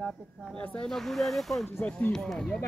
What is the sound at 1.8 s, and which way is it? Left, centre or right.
Speech, left.